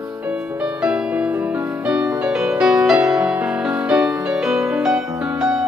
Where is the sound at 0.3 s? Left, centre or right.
Centre.